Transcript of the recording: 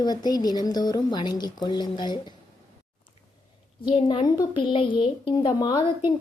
உருவத்தை தினம்தோறும் வணங்கிக் கொள்ளுங்கள். என் அன்பு பிள்ளையே, இந்த மாதத்தின்